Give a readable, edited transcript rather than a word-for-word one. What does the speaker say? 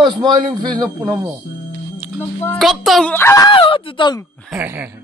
Smiling face na puna mo. Kap tang, ah, tu tang.